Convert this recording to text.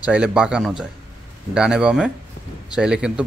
চাইলে বাঁকানো যায়, ডানে বামে চাইলে কিন্তু।